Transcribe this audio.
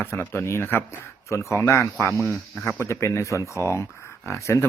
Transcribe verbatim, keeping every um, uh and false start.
สำหรับตัวนี้นะครับ ส่วนของด้านขวามือนะครับ ก็จะเป็นในส่วนของเซนต์